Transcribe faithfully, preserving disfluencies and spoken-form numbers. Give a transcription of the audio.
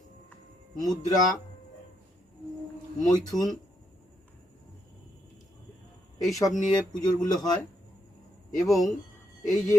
মুদ্রা, মৈথুন, এইসব নিয়ে পুজোগুলো হয়। এবং এই যে।